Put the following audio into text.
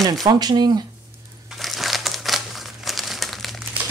And functioning.